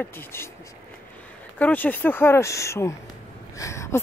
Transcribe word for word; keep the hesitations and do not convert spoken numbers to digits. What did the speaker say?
Короче, все хорошо.